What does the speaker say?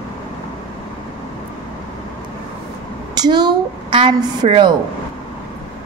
To and fro.